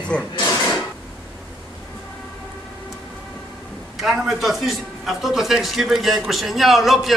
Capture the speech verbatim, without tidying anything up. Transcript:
Χρόνο. Κάνουμε το, αυτό το Thanksgiving για είκοσι εννιά ολόκληρα.